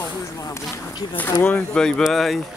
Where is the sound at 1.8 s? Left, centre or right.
Centre.